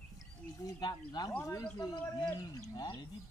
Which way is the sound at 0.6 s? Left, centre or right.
Left.